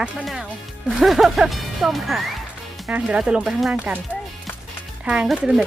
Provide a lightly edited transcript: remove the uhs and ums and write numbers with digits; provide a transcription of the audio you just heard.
มะนาว ส้มค่ะ อ่ะ เดี๋ยวเราจะลงไปข้างล่างกัน ทางก็จะเป็นแบบ